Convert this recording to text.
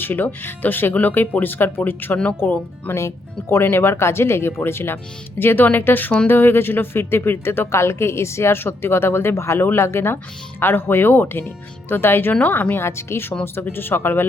ছিল, তো সেগুলোকেই পরিষ্কার পরিচ্ছন্ন মানে করে নেবার কাজে লেগে পড়েছিলাম। যেহেতু অনেকটা সন্ধে হয়ে গেছিলো ফিরতে ফিরতে, তো কালকে এসে আর সত্যি কথা বলতে ভালোও লাগে না, আর হয়েও ওঠেনি। তো তাই জন্য আমি আজকেই সমস্ত কিছু সকালবেলা।